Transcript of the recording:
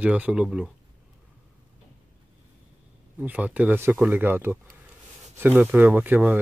Gira solo blu. Infatti adesso è collegato. Se noi proviamo a chiamare.